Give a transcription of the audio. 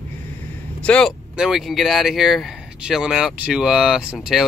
So then we can get out of here, chilling out to some Taylor.